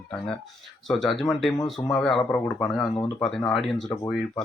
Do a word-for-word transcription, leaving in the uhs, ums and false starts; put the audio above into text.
So judgement டீமும் சும்மாவே அலப்பறை கொடுப்பானுங்க. அங்கே வந்து பார்த்தீங்கன்னா ஆடியன்ஸ்கிட்ட போய்.